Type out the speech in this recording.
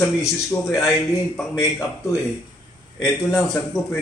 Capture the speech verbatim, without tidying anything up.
Sa misis ko kay Eileen, pang makeup to eh. Ito lang, sabi ko, pwede.